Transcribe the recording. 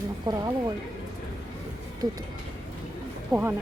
Кораловий. Тут погане.